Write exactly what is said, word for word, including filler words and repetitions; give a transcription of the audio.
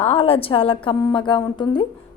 చాలా చాలా కమ్మగా ఉంటుంది.